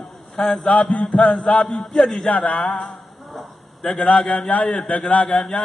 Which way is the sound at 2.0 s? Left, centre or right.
Centre.